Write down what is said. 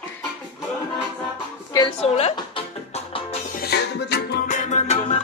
Quels sont là?